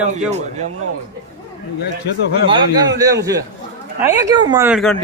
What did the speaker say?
કેવું? છે તો ખરા. માલકાનું ડેમ છે. અહીંયા કેવું માલણ?